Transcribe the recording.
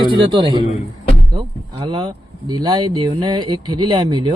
જતો રહે. તો હાલ દિલાએ દેવને એક ઠેલી લેવા મેલ્યો.